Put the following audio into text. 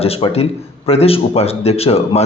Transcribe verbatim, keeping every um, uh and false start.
राजेश पाटील, प्रदेश उपाध्यक्ष.